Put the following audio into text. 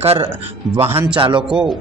कर वाहन चालकों।